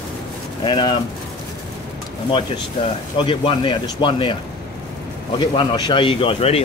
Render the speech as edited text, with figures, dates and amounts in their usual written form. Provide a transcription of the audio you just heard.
And I might just, I'll get one now, just one now. I'll get one, I'll show you guys. Ready?